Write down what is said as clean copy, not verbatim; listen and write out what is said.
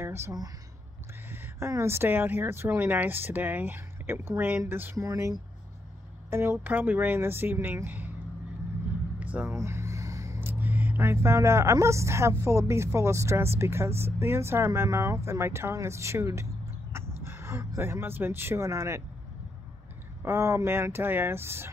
So I'm gonna stay out here. It's really nice today. It rained this morning, and it'll probably rain this evening. So I found out I must be full of stress because the inside of my mouth and my tongue is chewed. I must have been chewing on it. Oh man, I tell you, it's